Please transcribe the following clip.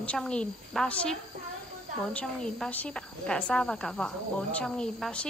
400.000 bao ship. 400.000 bao ship ạ. Cả dao và cả vỏ 400.000 bao ship.